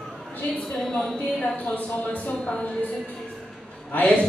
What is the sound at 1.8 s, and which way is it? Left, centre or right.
Speech, left.